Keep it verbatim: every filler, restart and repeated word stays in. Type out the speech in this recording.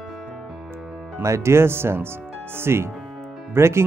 My dear sons, see, breaking